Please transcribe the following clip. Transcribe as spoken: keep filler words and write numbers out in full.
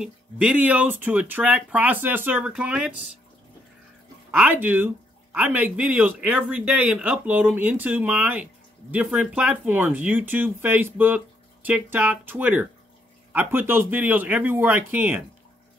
Videos to attract process server clients? I do. I make videos every day and upload them into my different platforms, YouTube, Facebook, TikTok, Twitter. I put those videos everywhere I can.